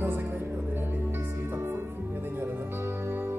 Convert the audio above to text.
Oss i kveld, og det vil vi si takk for i den herre.